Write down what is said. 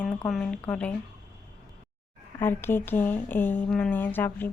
Comment করে। আর কে কে এই মানে জাবরি।